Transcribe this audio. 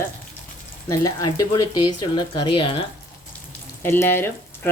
നല്ല അടിപൊളി ടേസ്റ്റുള്ള കറിയാണ്. എല്ലാവരും.